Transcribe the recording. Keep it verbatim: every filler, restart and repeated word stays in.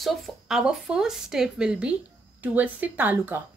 So our first step will be towards the taluka.